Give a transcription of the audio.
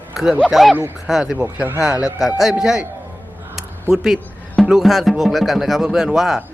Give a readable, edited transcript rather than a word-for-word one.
เครื่องเจ้าลูก 56ชัก5แล้วกัน เอ้ยไม่ใช่ พูดผิดลูก 56 แล้วกันนะครับเพื่อนๆว่า